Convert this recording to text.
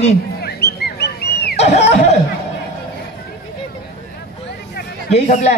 यही खपला।